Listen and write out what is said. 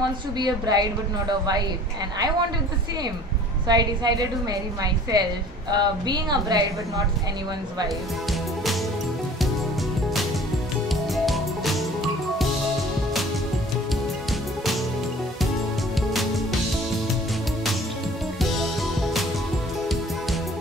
Wants to be a bride but not a wife, and I wanted the same. So I decided to marry myself, being a bride but not anyone's wife.